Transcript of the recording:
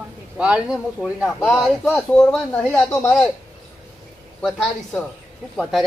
બાળીને હું છોડી નાખું. બારી તો આ સોરવા નહીં, આ તો મારે પથારી છે. શું પથારી?